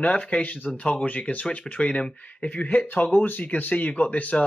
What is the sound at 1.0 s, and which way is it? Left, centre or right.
Speech, left.